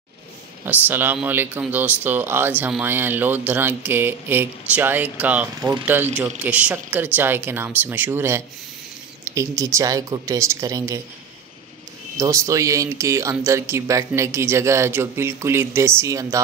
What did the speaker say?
अस्सलाम वालेकुम दोस्तों, आज हम आए हैं लोधरा के एक चाय का होटल जो कि शक्कर चाय के नाम से मशहूर है। इनकी चाय को टेस्ट करेंगे। दोस्तों ये इनकी अंदर की बैठने की जगह है जो बिल्कुल ही देसी अंदाज।